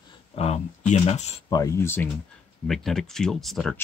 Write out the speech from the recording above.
EMF by using magnetic fields that are